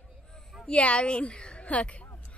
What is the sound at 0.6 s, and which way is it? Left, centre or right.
A woman's voice, left.